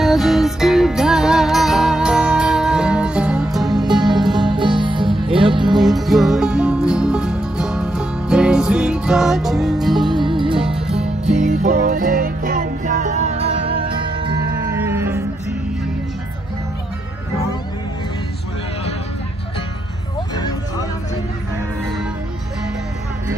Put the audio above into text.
Elders do by. Help with your youth. They seek the truth before they can die. And teach.